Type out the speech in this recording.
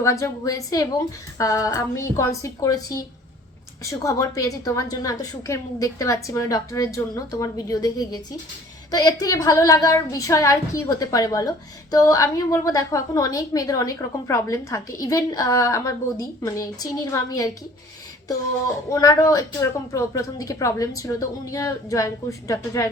যোগাযোগ হয়েছে এবং আমি কনসিভ করেছি, সুখবর পেয়েছি, তোমার জন্য এত সুখের মুখ দেখতে পাচ্ছি, মানে ডক্টরের জন্য তোমার ভিডিও দেখে গেছি। তো এর থেকে ভালো লাগার বিষয় আর কি হতে পারে বলো? তো আমিও বলবো, দেখো এখন অনেক মেয়েদের অনেক রকম প্রবলেম থাকে। ইভেন আমার বৌদি, মানে চিনির মামি আর কি, তো ওনারও একটু এরকম প্রথম দিকে প্রবলেম ছিল, তো উনিও ডক্টর।